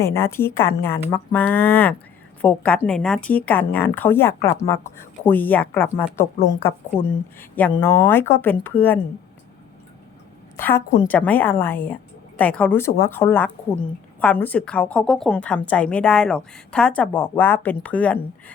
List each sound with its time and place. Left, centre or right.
0.0 s speech: centre
10.6 s a woman's voice: centre